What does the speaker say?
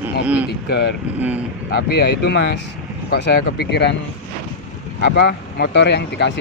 Mau beli Tiger. Tapi ya itu Mas, kok saya kepikiran apa motor yang dikasih.